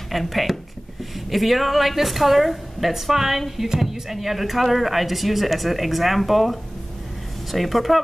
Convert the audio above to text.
and pink. If you don't like this color, that's fine. You can use any other color. I just use it as an example. So you put